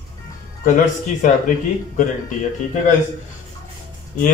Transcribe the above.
Colours की fabric की guarantee है, ठीक है गाइस। ये।